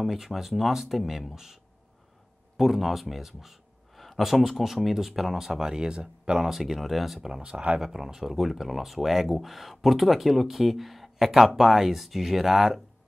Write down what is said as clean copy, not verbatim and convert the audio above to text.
Realmente, mas nós tememos por nós mesmos. Nós somos consumidos pela nossa avareza, pela nossa ignorância, pela nossa raiva, pelo nosso orgulho, pelo nosso ego, por tudo aquilo que é capaz de gerar